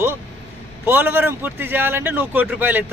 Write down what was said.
పోలవరం పూర్తి చేయాలంటే నువ్వు ₹1 కోటి ఇస్తావు.